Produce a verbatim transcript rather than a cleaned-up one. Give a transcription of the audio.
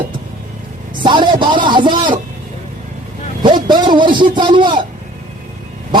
साडेबारा हजार हे दरवर्षी चालू आहे.